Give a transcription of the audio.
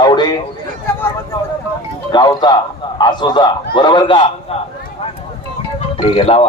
गावडे गावचा आसोचा, बरोबर का? ठीक आहे, लावा.